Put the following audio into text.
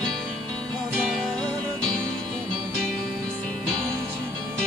飾らなくても許せる自分。